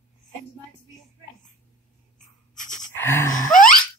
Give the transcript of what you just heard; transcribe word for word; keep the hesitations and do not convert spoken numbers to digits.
And am I to be your friend?